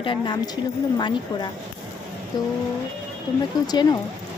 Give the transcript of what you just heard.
এটার নাম ছিল হলো মানিকোড়া। তো তোমরা কেউ চেনো?